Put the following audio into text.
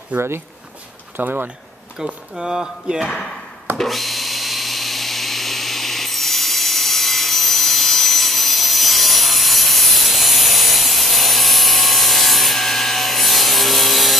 You ready? Tell me when. Go. Yeah.